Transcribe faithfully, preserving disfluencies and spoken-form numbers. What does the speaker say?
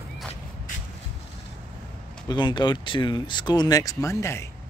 We're gonna go to school next Monday.